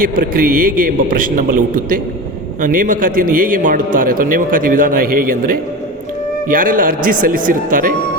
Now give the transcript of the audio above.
ಪ್ರಕ್ರಿಯೆ ಹೇಗೆ ಎಂಬ ಪ್ರಶ್ನೆ ನಮ್ಮಲ್ಲಿ ಹುಟ್ಟುತ್ತೆ. ನೇಮಕಾತಿಯನ್ನು ಹೇಗೆ ಮಾಡುತ್ತಾರೆ ಅಥವಾ ನೇಮಕಾತಿ ವಿಧಾನ ಹೇಗೆ ಅಂದರೆ, ಯಾರೆಲ್ಲ ಅರ್ಜಿ ಸಲ್ಲಿಸಿರುತ್ತಾರೆ.